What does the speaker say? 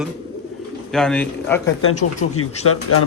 Yani hakikaten çok çok iyi kuşlar. Yani.